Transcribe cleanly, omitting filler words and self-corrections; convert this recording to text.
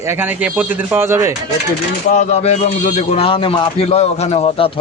এখানে কি প্রতিদিন পাওয়া যাবে? প্রতিদিন পাওয়া যাবে, এবং যদি কোনো হানে মাহফিল হয় ওখানে হঠাৎ।